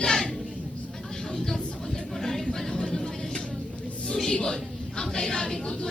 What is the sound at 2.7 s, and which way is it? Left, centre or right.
Vehicle, left.